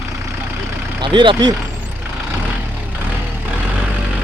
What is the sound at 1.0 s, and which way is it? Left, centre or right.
Speech, right.